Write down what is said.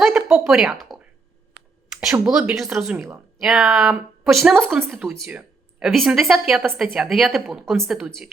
Давайте по порядку, щоб було більш зрозуміло. Почнемо з Конституції. 85 стаття, 9 пункт Конституції.